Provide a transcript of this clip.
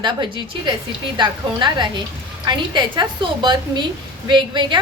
भजीची recipe दाखवणार आहे आणि त्याच्यासोबत मी वेगवेगळ्या.